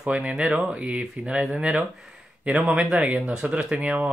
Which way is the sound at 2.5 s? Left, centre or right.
Right.